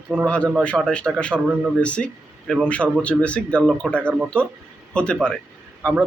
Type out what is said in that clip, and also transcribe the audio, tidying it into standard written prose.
15,928 টাকা সর্বনিম্ন বেসিক এবং সর্বোচ্চ বেসিক 1.5 লক্ষ টাকার মতো হতে পারে। আমরা।